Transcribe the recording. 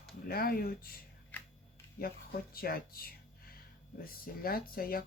Гуляють, як хотять, веселяться, як.